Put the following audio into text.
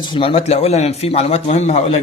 في المعلومات اللي هقولها، لأن في معلومات مهمة هقولها.